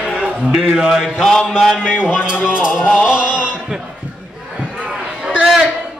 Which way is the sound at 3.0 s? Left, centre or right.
Centre.